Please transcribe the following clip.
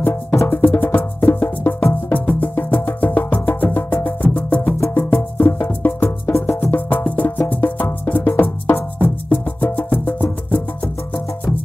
(no speech)